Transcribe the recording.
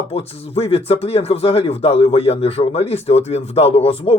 От вивід Цаплієнко взагалі вдалий воєнний журналіст, і от він вдалу розмову.